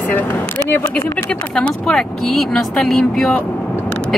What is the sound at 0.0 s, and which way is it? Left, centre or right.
Speech, left.